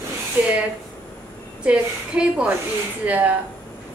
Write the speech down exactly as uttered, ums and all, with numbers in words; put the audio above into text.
The, the cable is uh,